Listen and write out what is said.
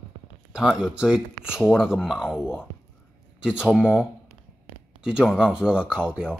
它有这一撮那个毛哦，这撮毛，这种的敢有需要共抠掉。